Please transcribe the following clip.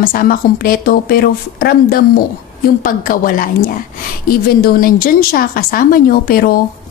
Sama-sama kumpleto, pero ramdam mo yung pagkawala niya. Even though nandyan siya kasama nyo, pero